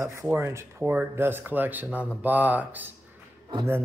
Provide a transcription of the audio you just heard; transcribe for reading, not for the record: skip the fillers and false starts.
That 4-inch port dust collection on the box, and then